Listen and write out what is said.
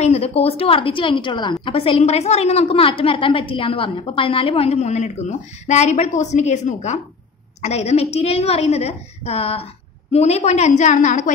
പറയുന്നത് കോസ്റ്റ് വർദ്ധിച്ചു കഴിഞ്ഞിട്ടുള്ളതാണ്. അപ്പോൾ സെല്ലിംഗ് പ്രൈസ് പറയുന്നത് നമുക്ക് മാറ്റം വരുത്താൻ പറ്റില്ല എന്ന് പറഞ്ഞു. അപ്പോൾ 14.3 എടുക്കുന്നു. വാരിയബിൾ കോസ്റ്റിന് കേസ് നോക്കാം. അതായത് മെറ്റീരിയൽ എന്ന് പറയുന്നത് 3.5 ആണെന്നാണ്.